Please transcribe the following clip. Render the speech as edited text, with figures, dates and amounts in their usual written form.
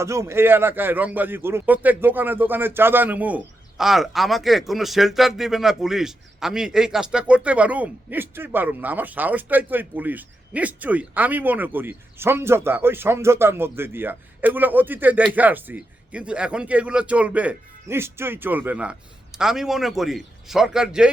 সাজুম, এই এলাকায় রংবাজি করুম, প্রত্যেক দোকানে দোকানে চাঁদা নেবো, আর আমাকে কোনো শেল্টার দিবে না পুলিশ, আমি এই কাজটা করতে পারুম? নিশ্চয়ই পারুম না। আমার সাহসটাই তো এই পুলিশ। নিশ্চয়ই আমি মনে করি সমঝোতা, ওই সমঝোতার মধ্যে দিয়া এগুলো অতীতে দেখে আসছি, কিন্তু এখন কি এগুলো চলবে? নিশ্চয়ই চলবে না। আমি মনে করি সরকার যেই